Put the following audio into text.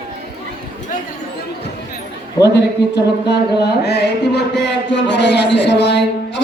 আমাদের একটি চমৎকার খেলা। হ্যাঁ, ইতিমধ্যে একজন দাঁড়িয়ে আমরা জানি গেছে। সবাই।